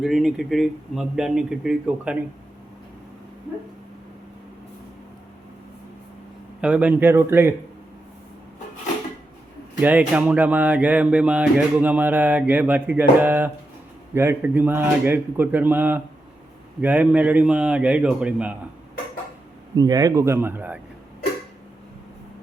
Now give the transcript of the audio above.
બાજરીની ખીચડી, મગદાળની ખીચડી, ચોખાની. હવે બનશે રોટલી. જય ચામુંડામાં, જય અંબેમાં, જય ગોગા મહારાજ, જય ભાથી દાદા, જય સધીમાં, જય સિકોતરમાં, જય મેલડીમાં, જય ઝોપડીમાં, જય ગોગા મહારાજ.